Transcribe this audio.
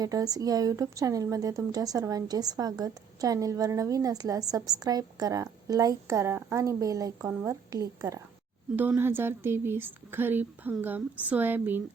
Letters या YouTube चॅनेलमध्ये तुमच्या सर्वांचे स्वागत. चॅनेलवर नवीन असल्यास सबस्क्राईब करा, लाईक करा आणि बेल आयकॉनवर क्लिक करा. 2023 खरीप हंगाम सोयाबीन.